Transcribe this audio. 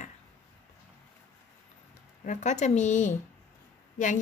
แล้วก็จะมี ยาง